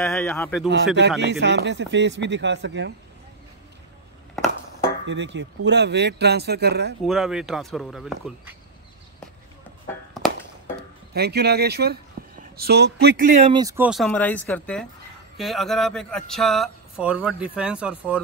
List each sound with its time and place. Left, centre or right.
0.0 s speech: centre
1.2 s speech: right
5.0 s speech: right
7.0 s speech: centre
10.2 s a sound: centre
11.1 s speech: right
13.5 s speech: centre